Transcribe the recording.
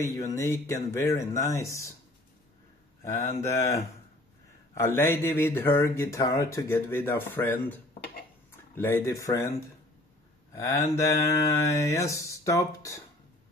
Unique and very nice. And a lady with her guitar together with a friend, lady friend, and just stopped.